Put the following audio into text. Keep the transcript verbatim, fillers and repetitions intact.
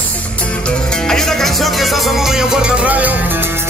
Hay una canción que está sonando bien fuerte en radio.